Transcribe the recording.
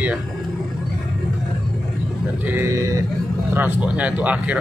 Ya. Jadi transportnya itu akhir.